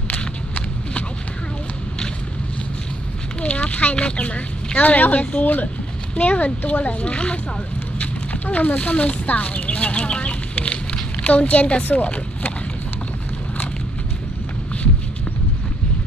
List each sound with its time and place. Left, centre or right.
3.4 s a woman's voice: left